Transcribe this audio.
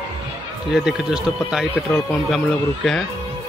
तो ये देखिए दोस्तों, पताही पेट्रोल पंप पे हम लोग रुके हैं।